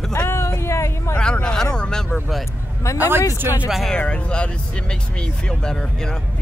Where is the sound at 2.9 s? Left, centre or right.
Right.